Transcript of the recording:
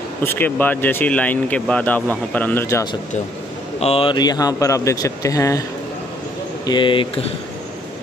उसके बाद जैसी लाइन के बाद आप वहाँ पर अंदर जा सकते हो। और यहाँ पर आप देख सकते हैं ये एक।